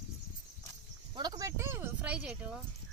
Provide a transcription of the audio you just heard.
ఉడకబెట్టి ఫ్రై చేయటం.